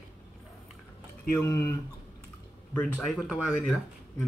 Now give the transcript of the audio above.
Yung bird's eye kung tawagin nila.